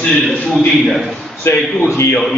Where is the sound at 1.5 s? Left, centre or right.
Left.